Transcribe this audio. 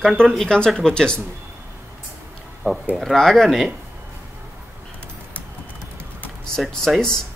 Control ఈ కన్స్ట్రక్టర్కి వచ్చేస్తుంది. Okay. రాగానే సెట్ సైజ్.